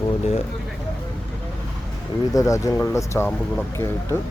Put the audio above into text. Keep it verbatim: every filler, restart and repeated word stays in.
അതുപോലെ വിവിധ രാജ്യങ്ങളുടെ സ്റ്റാമ്പുകളൊക്കെ ആയിട്ട്.